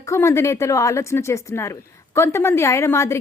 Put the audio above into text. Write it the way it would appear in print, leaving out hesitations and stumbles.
ఎక్కువ మంది నేతలు ఆలోచన చేస్తున్నారు. కొంతమంది ఆయన మాదిరి.